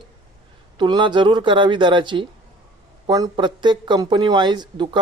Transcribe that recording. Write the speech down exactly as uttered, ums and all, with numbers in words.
तुलना जरूर करावी दराची, पण प्रत्येक कंपनी वाईज दुकान.